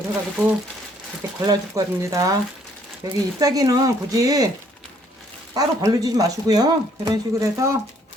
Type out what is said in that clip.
해가지고 이렇게 골라줄 겁니다. 여기 잎사귀는 굳이 따로 벌려주지 마시고요. 이런 식으로 해서.